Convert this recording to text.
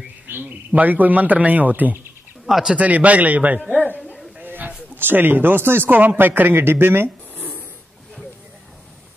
बाकी कोई मंत्र नहीं होती। अच्छा चलिए बैग लाइए, बैग। चलिए दोस्तों इसको हम पैक करेंगे डिब्बे में।